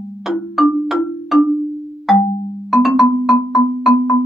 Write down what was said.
(no speech)